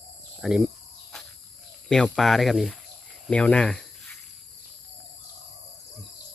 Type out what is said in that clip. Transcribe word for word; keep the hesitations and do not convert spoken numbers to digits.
อันนี้ แมวปลาได้ครับนี่ แมวหน้า